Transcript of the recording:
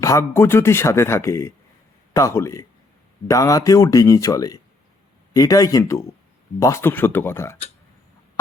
ভাগ্য যদি সাথে থাকে তাহলে ডাঙাতেও ডিঙি চলে, এটাই কিন্তু বাস্তব সত্য কথা।